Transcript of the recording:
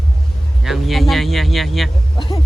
ยังเฮียเฮียเฮียเฮียเฮีย